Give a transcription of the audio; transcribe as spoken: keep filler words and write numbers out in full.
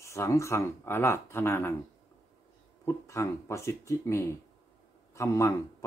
สังฆังอาราธนานัง พุทธังปสิทธิเม ธัมมัง